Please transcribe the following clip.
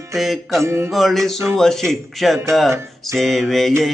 ಕಂಗೊಳಿಸುವ ಶಿಕ್ಷಕ ಸೇವೆಯೇ.